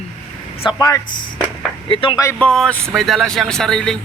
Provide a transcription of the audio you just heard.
Sa parts. Itong kay boss, may dala siyang sariling